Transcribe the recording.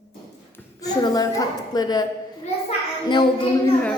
Şuralara taktıkları ne olduğunu bilmiyorum.